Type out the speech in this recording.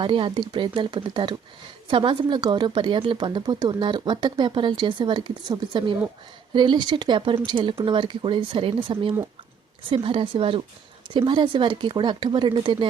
భారీ ఆర్థిక ప్రయోజనాలు పొందుతారు. సమాజంలో గౌరవ మర్యాదలు పొందబోతూ ఉన్నారు. వర్తక వ్యాపారాలు చేసేవారికి ఇది శుభ సమయము. రియల్ ఎస్టేట్ వ్యాపారం చేయాలనుకున్న వారికి కూడా ఇది సరైన సమయము. సింహరాశి వారికి కూడా అక్టోబర్ 2 తేదీన.